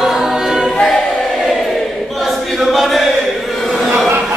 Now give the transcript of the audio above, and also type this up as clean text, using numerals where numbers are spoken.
Hey, must be the money.